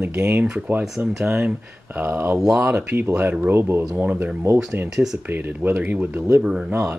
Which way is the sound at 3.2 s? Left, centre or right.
Right.